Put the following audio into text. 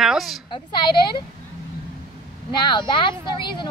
House. Excited? Now, that's the reason.